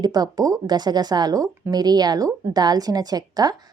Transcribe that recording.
జీడిపప్పు, గసగసాలు, మిరియాలు, దాల్చిన చెక్క.